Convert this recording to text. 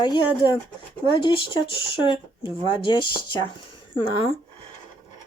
1, 23, 20. No.